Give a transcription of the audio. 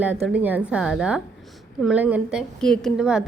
ഇല്ലാത്തതുകൊണ്ട് ഞാൻ സാധാ നമ്മളിങ്ങനത്തെ കേക്കിന്റെ പാത്രം.